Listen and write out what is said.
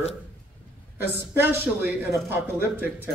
especially an apocalyptic